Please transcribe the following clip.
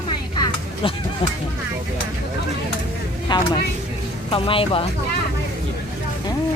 ข้าวไหม ข้าวไหมบ่